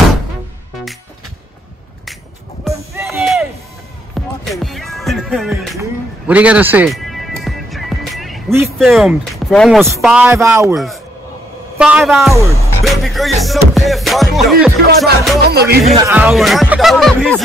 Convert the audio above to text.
What do you got to say? We filmed for almost 5 hours. 5 hours. Baby girl, you're so damn fine, though. I'm gonna leave in an hour.